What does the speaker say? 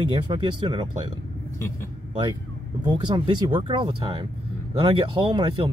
Games for my PS2 and I don't play them. Like, well, because I'm busy working all the time. Then I get home and I feel